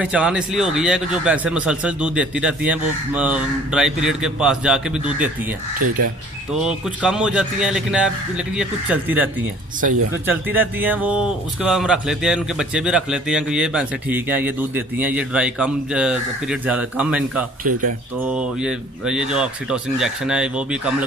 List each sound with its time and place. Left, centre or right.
0.0 s speech: centre
6.6 s speech: centre
9.8 s speech: right
10.2 s speech: centre